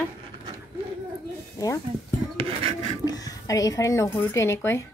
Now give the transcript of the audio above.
এয়া। আৰু এইফালে নহৰুটো এনেকৈ।